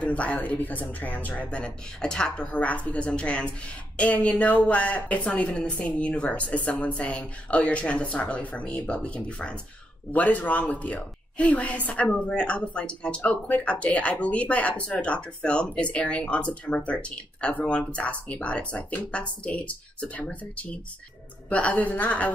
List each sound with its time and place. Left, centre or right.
0.0 s speech: left